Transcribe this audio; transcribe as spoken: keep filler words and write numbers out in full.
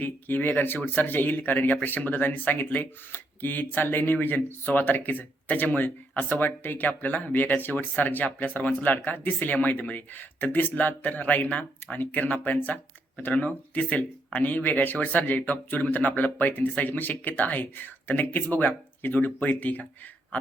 की वेगाने शेवट सर्जा येईल, कारण की आपल्या शंभरदादांनी सांगितलंय की चाललंय नियोजन सोळा तारखेचं. त्याच्यामुळे असं वाटतंय की आपल्याला वेगात शेवट सर्जा आपल्या सर्वांचा लाडका दिसेल या मैदानामध्ये. तर दिसला तर रायना आणि किरणाप्पा यांचा मित्रांनो दिसेल आणि वेगात शेवट सर्जा टॉप जोडी मित्रांनो आपल्याला पैठणी दिसायची पण शक्यता आहे. तर नक्कीच बघूया ही जोडी पळते का.